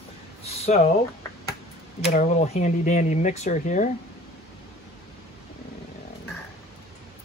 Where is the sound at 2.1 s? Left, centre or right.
Centre.